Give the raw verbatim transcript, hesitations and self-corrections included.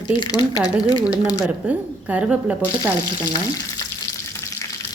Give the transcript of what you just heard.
Teaspoon கடுகு, உளுந்தம்பருப்பு, கருவேப்பிலை போட்டு தாளிச்சுக்கோங்க.